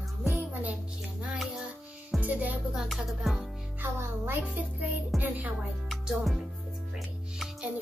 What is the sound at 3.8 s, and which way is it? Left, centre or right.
Music, right.